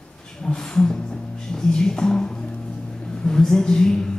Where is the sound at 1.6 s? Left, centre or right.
Centre.